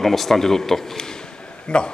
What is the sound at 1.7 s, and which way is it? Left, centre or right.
Speech, left.